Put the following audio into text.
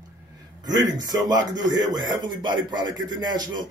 Greetings, Sir McAdoo here with Heavenly Body Product International.